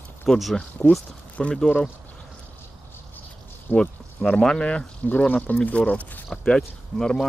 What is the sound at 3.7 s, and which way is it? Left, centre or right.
Speech, centre.